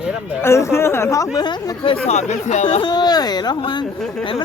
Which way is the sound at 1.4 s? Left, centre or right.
Left.